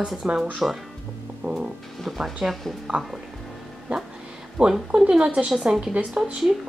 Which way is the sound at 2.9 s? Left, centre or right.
Right.